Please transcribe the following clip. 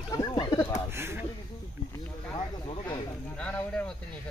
না না, ওটার মধ্যে।